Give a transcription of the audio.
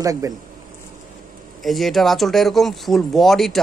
রাখবেন। এই যে এটার আঁচলটা এরকম, ফুল বডিটা।